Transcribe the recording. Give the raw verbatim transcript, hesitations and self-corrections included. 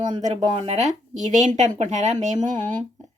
అందరూ బాగున్నారా? ఇదేంటి అనుకుంటున్నారా? మేము.